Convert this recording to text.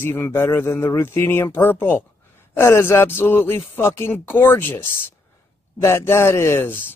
Even better than the ruthenium purple. That is absolutely fucking gorgeous. That is.